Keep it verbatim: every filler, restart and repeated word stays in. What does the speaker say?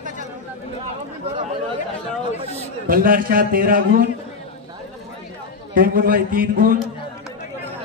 बल्लारशाह तेरा गुण, टेंभुर्वाई तीन गुण.